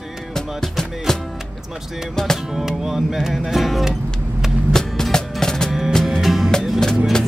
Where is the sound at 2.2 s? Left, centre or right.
Centre.